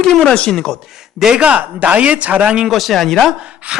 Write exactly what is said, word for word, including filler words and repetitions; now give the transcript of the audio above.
섬김을 할 수 있는 것. 내가 나의 자랑인 것이 아니라.